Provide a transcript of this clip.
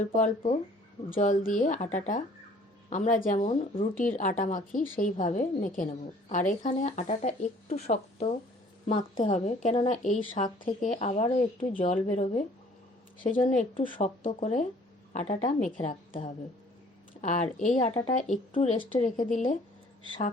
অল্প অল্প জল দিয়ে আটাটা আমরা যেমন রুটির আটা মাখি সেইভাবে মেখে নেব। আর এখানে আটাটা একটু শক্ত মাখতে হবে, কেননা এই শাক থেকে আবারও একটু জল বেরোবে, সেজন্য একটু শক্ত করে আটাটা মেখে রাখতে হবে। আর এই আটাটা একটু রেস্টে রেখে দিলে শাক।